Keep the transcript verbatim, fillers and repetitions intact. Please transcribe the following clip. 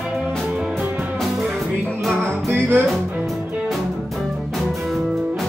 Got a green light, baby.